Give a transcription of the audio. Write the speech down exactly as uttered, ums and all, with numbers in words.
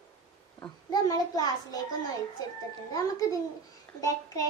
ഇത് നമ്മൾ ഗ്ലാസ്സിലേക്കൊന്ന് ഒഴിച്ചെടുത്തിട്ടുണ്ട്. നമുക്കിത് ഡെക്കറേഷൻ.